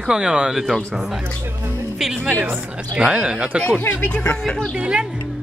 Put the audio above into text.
Sjunga lite också. Filmar du oss nu? Nej, nej, jag tar kort. Vilken sjöng vi på i bilen?